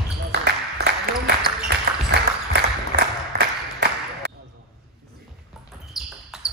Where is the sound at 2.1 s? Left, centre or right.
Right.